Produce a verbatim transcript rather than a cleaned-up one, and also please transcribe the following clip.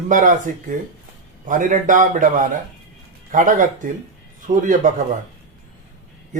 சிம்மராசிக்கு பனிரெண்டாம் இடமான கடகத்தில் சூரிய பகவான்.